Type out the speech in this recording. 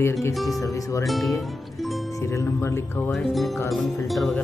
Year की इसकी service warranty है। सीरियल नंबर लिखा हुआ है इसमें, कार्बन फिल्टर वगैरह।